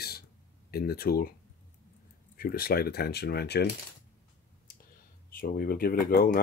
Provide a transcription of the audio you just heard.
In the tool, if you were to slide a tension wrench in. So we will give it a go now.